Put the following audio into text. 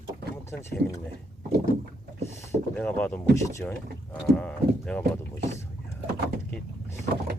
아무튼 재밌네. 내가 봐도 멋있죠? 아, 내가 봐도 멋있어. 야, 어떻게.